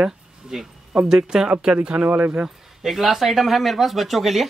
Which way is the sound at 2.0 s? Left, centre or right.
Right.